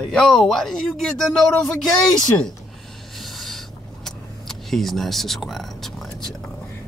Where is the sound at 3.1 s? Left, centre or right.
Centre.